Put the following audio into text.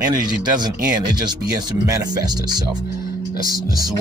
Energy doesn't end, it just begins to manifest itself. This is